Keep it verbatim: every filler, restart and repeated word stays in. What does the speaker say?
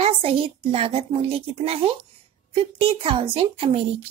सहित लागत मूल्य कितना है? फिफ्टी थाउजेंड अमेरिकी।